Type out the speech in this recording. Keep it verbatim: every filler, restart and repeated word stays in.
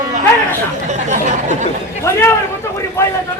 ஒரே ஒரு முத்த குறி போயில.